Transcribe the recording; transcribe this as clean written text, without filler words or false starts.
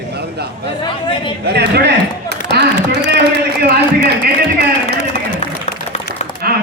சுடலை அவர்களுக்கு வாழ்த்துக்கள். கைதட்டுங்க, கைதட்டுங்க.